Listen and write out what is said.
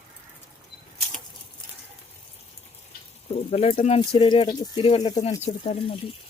കൂടുതലായിട്ട് നനച്ചില്ല, ഇത്തിരി വെള്ളമിട്ട് നനച്ചെടുത്താലും മതി.